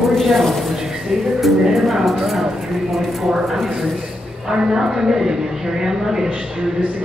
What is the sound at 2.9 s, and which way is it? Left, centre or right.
Speech, centre.